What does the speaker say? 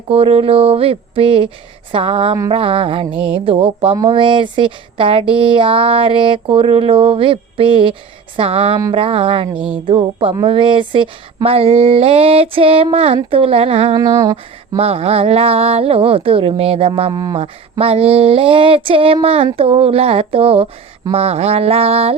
కురులు విప్పి సాంబ్రాణి ధూపము వేసి, తడియారే కురులు విప్పి సాంబ్రాణి ధూపము వేసి, మల్లె చేమంతులను మాలాలు తురిమేదమమ్మ, మల్లె చేమంతులతో మాలాలు.